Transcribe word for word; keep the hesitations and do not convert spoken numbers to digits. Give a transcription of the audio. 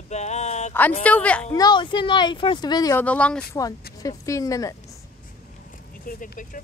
I'm still vi- no, it's in my first video, the longest one, fifteen minutes. You couldn't take a picture?